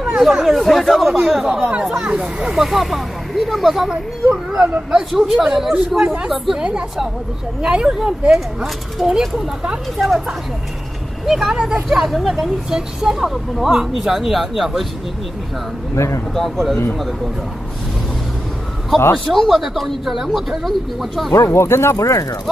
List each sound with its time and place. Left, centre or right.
0.0 s chatter: centre
0.4 s speech: centre
1.6 s speech: centre
2.6 s speech: centre
6.0 s speech: right
6.3 s speech: centre
7.6 s speech: centre
11.2 s speech: centre
15.9 s speech: left
16.3 s speech: centre
19.3 s speech: centre
21.3 s speech: left